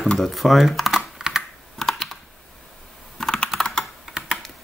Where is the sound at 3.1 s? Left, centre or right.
Centre.